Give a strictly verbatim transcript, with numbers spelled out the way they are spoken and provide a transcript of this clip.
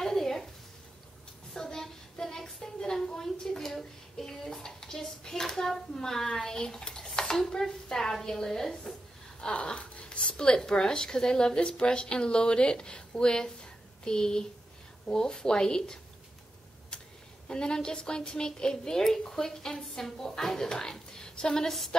Of there. So then the next thing that I'm going to do is just pick up my super fabulous uh, split brush, because I love this brush, and load it with the Wolf White. And then I'm just going to make a very quick and simple eye design. So I'm going to start.